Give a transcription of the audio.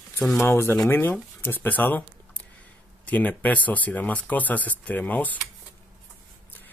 Es un mouse de aluminio, es pesado, tiene pesos y demás cosas este mouse.